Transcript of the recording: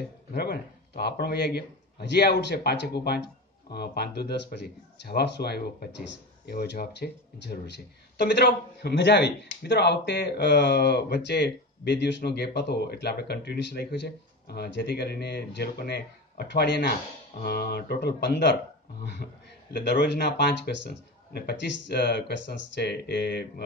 બરાબર ને? તો આ પણ વયા ગયા. હજી આ ઉડશે. 5 એકુ 5, 5 દુ 10. પછી જવાબ શું આવ્યો? 25. એવો જવાબ છે, જરૂર છે. તો મિત્રો, મજા આવી. મિત્રો, આ વખતે વચ્ચે 2 દિવસનો ગેપ હતો એટલે આપણે કન્ટિન્યુઅસ રાખ્યો છે, જેથી કરીને જે લોકોને અઠવાડિયાના ટોટલ 15, એટલે દરરોજના 5 ક્વેશ્ચન્સ અને 25 ક્વેશ્ચન્સ છે એ.